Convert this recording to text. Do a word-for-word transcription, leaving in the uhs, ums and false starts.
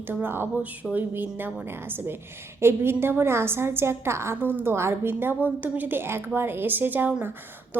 তোমরা অবশ্যই বৃন্দাবনে আসবে। এই বৃন্দাবনে আসার যে একটা আনন্দ, আর বৃন্দাবন তুমি যদি একবার এসে যাও না, তো।